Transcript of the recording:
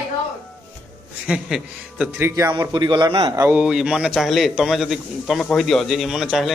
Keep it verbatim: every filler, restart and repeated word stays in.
ତ three K ଆମର ପୁରି ଗଲା ନା। ଆଉ ଇମାନେ ଚାହିଁଲେ, ତମେ ଯଦି ତମେ କହିଦିଅ ଯେ ଇମାନେ ଚାହିଁଲେ।